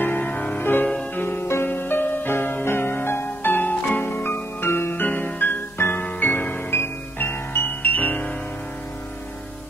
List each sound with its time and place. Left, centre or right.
0.0 s music: left
0.6 s music: left
6.0 s music: left
6.7 s music: left